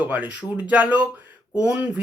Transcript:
করে? সূর্যালোক কোন